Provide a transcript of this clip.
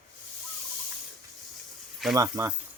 มา มา